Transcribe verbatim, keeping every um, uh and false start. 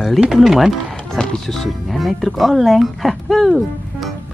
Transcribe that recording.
Teman-teman, sapi susunya naik truk oleng. Hahu.